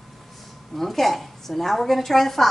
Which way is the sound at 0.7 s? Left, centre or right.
Centre.